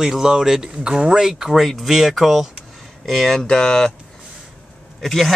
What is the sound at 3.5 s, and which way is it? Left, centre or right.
Speech, left.